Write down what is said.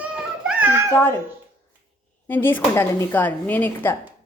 నీ కారు నేను తీసుకుంటాను, నీ కారు నేను ఎక్కుతా.